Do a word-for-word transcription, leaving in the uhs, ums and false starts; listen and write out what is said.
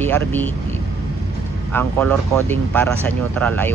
B R B, ang color coding para sa neutral ay